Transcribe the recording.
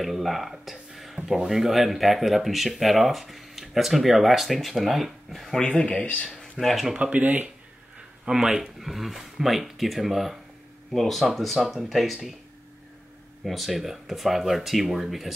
A lot. But we're going to go ahead and pack that up and ship that off. That's going to be our last thing for the night. What do you think, Ace? National Puppy Day? I might give him a little something something tasty. I won't say the five-letter T word because